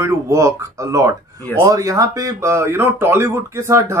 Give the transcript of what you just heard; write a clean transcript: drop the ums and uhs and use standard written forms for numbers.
To work a lot. और यहाँ पे Tollywood के साथ।